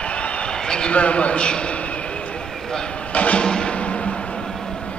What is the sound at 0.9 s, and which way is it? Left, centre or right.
Speech, left.